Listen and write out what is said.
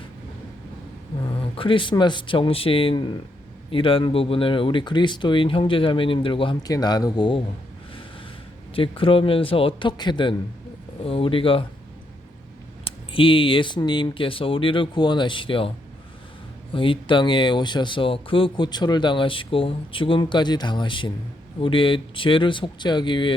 크리스마스 정신이란 부분을 우리 그리스도인 형제자매님들과 함께 나누고 이제 그러면서 어떻게든 우리가 이 예수님께서 우리를 구원하시려 이 땅에 오셔서 그 고초를 당하시고 죽음까지 당하신 우리의 죄를 속죄하기 위해.